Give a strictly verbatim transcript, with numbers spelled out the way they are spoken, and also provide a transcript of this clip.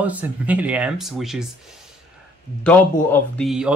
thousand milliamps, which is double of the